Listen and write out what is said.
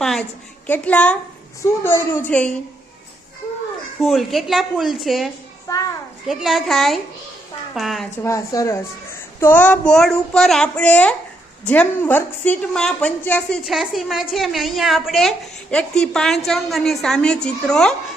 પાંચ. કેટલા? શું દોર્યું છે ઈ? ફૂલ. કેટલા ફૂલ છે? કેટલા થાય? પાંચ. વાહ, સરસ. તો બોર્ડ ઉપર આપણે જેમ વર્કશીટમાં 85 86માં છે એમ અહીંયા આપણે 1થી 5 અંક અને સામે ચિત્રો.